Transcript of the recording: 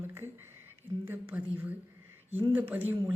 இந்த பதிவு.